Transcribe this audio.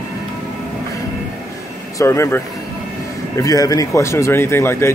So remember, if you have any questions or anything like that,